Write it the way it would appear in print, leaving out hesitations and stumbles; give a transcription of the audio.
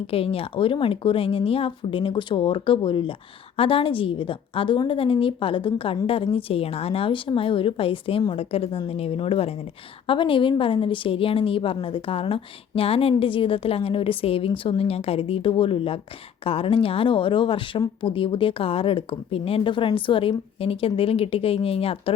കഴിഞ്ഞാൽ ഒരു മണിക്കൂർ കഴിഞ്ഞാൽ നീ ആ ഫുഡിനെ കുറിച്ച് ഓർക്കുക പോലുമില്ല. അതാണ് ജീവിതം. അതുകൊണ്ട് തന്നെ നീ പലതും കണ്ടറിഞ്ഞ് ചെയ്യണം. അനാവശ്യമായ ഒരു പൈസയും മുടക്കരുതെന്ന് നെവിനോട് പറയുന്നുണ്ട്. അപ്പോൾ നെവിൻ പറയുന്നുണ്ട്, ശരിയാണ് നീ പറഞ്ഞത്. കാരണം ഞാൻ എന്റെ ജീവിതത്തിൽ അങ്ങനെ ഒരു സേവിങ്സ് ഒന്നും ഞാൻ കരുതിയിട്ട് പോലുമില്ല. കാരണം ഞാൻ ഓരോ വർഷം പുതിയ പുതിയ കാർ എടുക്കും. പിന്നെ എന്റെ ഫ്രണ്ട്സ് പറയും എനിക്ക് എന്തെങ്കിലും കിട്ടിക്കഴിഞ്ഞ് കഴിഞ്ഞാൽ അത്ര.